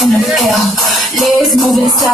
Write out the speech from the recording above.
In the air, legs moving.